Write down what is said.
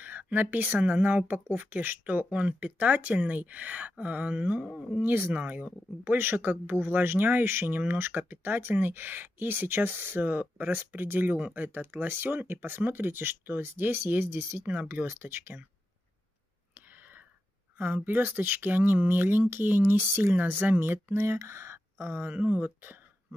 Написано на упаковке, что он питательный. Ну, не знаю. Больше как бы увлажняющий, немножко питательный. И сейчас распределю этот лосьон и посмотрите, что здесь есть действительно блесточки. Блесточки, они меленькие, не сильно заметные. Ну вот.